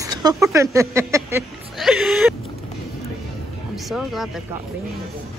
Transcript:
Storing it. I'm so glad they've got these.